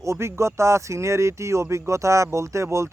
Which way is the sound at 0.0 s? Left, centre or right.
Right.